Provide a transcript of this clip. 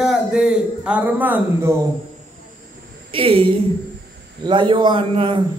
De Armando y la Joana.